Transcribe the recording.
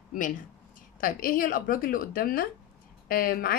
منها. طيب إيه هي الأبراج اللي قدامنا؟ معانا.